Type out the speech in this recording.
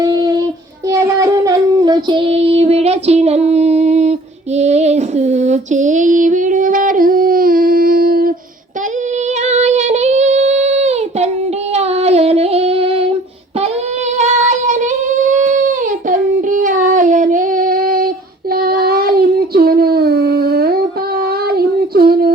ఎవరు నన్ను చేయి విడచినన్ యేసు చేయి విడువడు. తల్లి ఆయనే, తండ్రి ఆయనే, తల్లి ఆయనే, తండ్రి ఆయనే, లాలించును పాలించును.